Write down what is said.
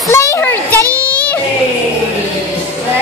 Slay her, daddy!